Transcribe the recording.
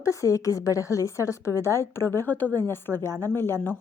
Описи, які збереглися, розповідають про виготовлення слов'янами лляного.